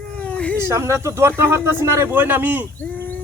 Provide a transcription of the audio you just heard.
সামনে তো দৌড়তে পারতাছি না রে বোন আমি।